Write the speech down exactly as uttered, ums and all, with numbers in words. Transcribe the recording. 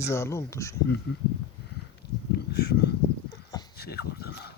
Hizalı oldu şu. Hı hı. Şunu çek oradan.